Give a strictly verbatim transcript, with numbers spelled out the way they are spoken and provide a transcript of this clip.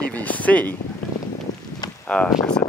P V C, because uh,